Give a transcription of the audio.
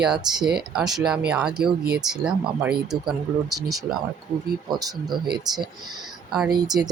আছে। আসলে আমি আগেও গিয়েছিলাম, আমার এই দোকানগুলোর জিনিসগুলো আমার খুবই পছন্দ হয়েছে। আর এই যে।